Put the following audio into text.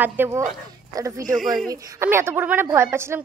হাত দেবো, একটা ভিডিও করবি। আমি এত পরিমাণে ভয় পাচ্ছিলাম।